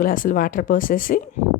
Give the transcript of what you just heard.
గ్లాసులు వాటర్ పోసేసి.